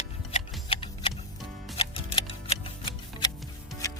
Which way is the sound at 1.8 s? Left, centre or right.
Centre.